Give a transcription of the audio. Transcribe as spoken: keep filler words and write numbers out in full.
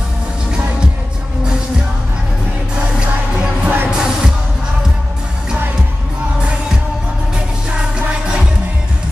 What you like, yeah, tell me what you want. I can be a Bud Light, yeah, I'm fly across the world. I don't ever wanna fight. You already know I'ma make it shine bright like a